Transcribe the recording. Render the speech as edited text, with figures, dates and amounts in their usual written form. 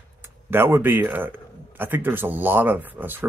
That would be, I think there's a lot of